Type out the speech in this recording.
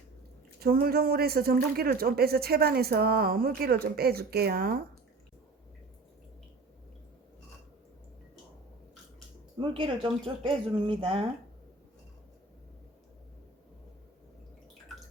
조물조물해서 전분기를 좀 빼서 채반에서 물기를 좀 빼줄게요. 물기를 좀 쭉 빼줍니다.